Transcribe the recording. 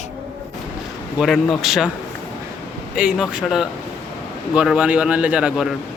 ঘরের নকশা, এই নকশাটা ঘরের বাড়ি বানাইলে যারা ঘরের।